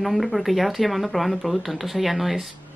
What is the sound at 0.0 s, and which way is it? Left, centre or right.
Speech, centre.